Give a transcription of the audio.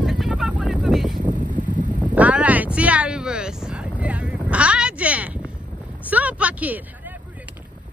All right, see our reverse. RJ, Super Kid.